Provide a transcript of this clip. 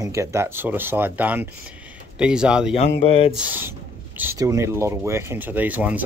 And get that sort of side done. These are the young birds. Still need a lot of work into these ones.